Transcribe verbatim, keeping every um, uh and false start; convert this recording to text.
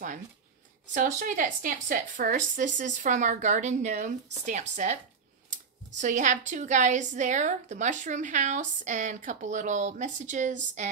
One. So I'll show you that stamp set first. This is from our Garden Gnome stamp set. So you have two guys there, the mushroom house and a couple little messages.